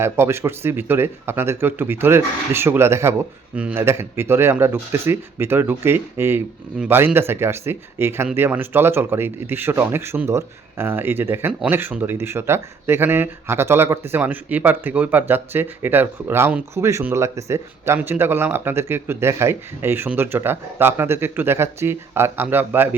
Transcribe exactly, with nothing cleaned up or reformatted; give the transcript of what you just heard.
প্রবেশ করছি ভিতরে, আপনাদেরকেও একটু ভিতরের দৃশ্যগুলো দেখাবো। দেখেন ভিতরে আমরা ঢুকতেছি, ভিতরে ঢুকেই এই বারিন্দা সাইডে আসছি, এইখান দিয়ে মানুষ চলাচল করে। এই দৃশ্যটা অনেক সুন্দর। এই যে দেখেন অনেক সুন্দর এই দৃশ্যটা। তো এখানে হাঁটা চলা করতেছে মানুষ, এই পার থেকে ওই পার যাচ্ছে, এটা রাউন্ড খুবই সুন্দর লাগতেছে। তো আমি চিন্তা করলাম আপনাদেরকে একটু দেখাই এই সৌন্দর্যটা, তো আপনাদেরকে একটু দেখাচ্ছি। আর আমরা।